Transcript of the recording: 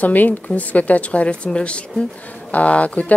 Сумын хүнс хөдөө аж ахуйн хариуцсан мэргэжилтэн хөдөө.